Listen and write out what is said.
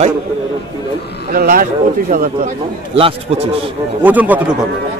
এটা last 25,000। Last 25। ওজন কতটুকু হবে?